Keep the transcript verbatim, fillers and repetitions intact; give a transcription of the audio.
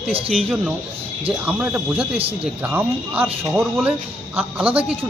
এসছি এই জন্য যে আমরা এটা বোঝাতে এসেছি যে গ্রাম আর শহর বলে আ- আলাদা কিছু।